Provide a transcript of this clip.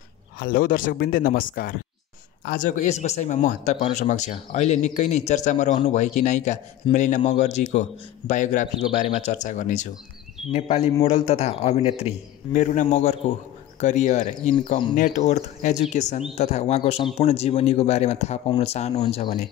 Hello दर्शकवृन्द, नमस्कार। आजको यस विषयमा म तपाईहरु समक्ष अहिले निकै नै चर्चामा रहनुभएकी नायिका मेलिना मगरजीको बायोग्राफीको बारेमा चर्चा गर्नेछु। नेपाली मोडल तथा अभिनेत्री मेरुना मगरको career, income, net worth, education तथा उहाँको सम्पूर्ण जीवनीको बारेमा थाहा पाउन चाहनुहुन्छ भने।